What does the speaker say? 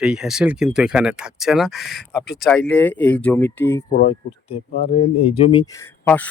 সেই হ্যাসেল কিন্তু এখানে থাকছে না। আপনি চাইলে এই জমিটি ক্রয় করতে পারেন। এই জমি 500।